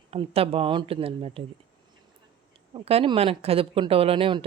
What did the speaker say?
అంత బాగుంటుంది అనమాట ఇది. కానీ మనం కదుపుకుంటంలోనే ఉంటుంది.